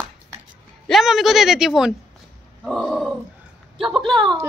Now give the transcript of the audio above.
ले मम्मी को दे देती हूँ फोन। क्या पकड़ा?